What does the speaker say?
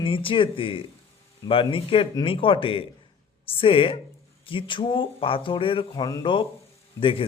নিচেতে বা নিকটে সে কিছু পাথরের খণ্ড দেখে।